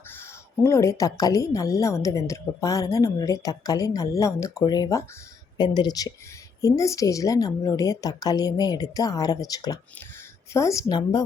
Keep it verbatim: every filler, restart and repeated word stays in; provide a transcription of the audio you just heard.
உங்களுடைய தக்காளி நல்லா வந்து வெந்துடும். இப்போ பாருங்கள், நம்மளுடைய தக்காளி நல்லா வந்து குழைவாக வெந்துடுச்சு. இந்த ஸ்டேஜில் நம்மளுடைய தக்காளியுமே எடுத்து ஆற வச்சுக்கலாம். ஃபர்ஸ்ட் நம்ம.